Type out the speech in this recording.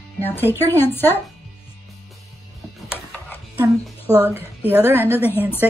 Now take your handset and plug the other end of the handset.